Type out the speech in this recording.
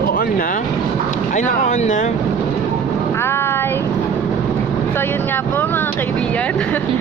On na? Ay, naka-on na. Hi! So, yun nga po mga kaibigan.